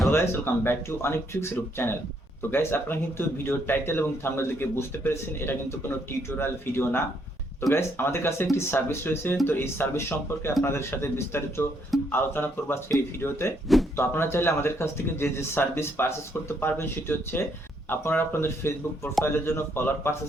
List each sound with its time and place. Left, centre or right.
0.1 s speech: left